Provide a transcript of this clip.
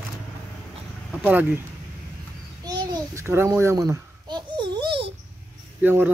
Apa lagi? Ini. Sekarang mau yang mana? Yang ini. Yang warna.